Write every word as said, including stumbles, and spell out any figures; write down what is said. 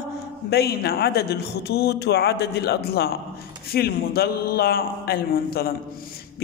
بين عدد الخطوط وعدد الأضلاع في المضلع المنتظم.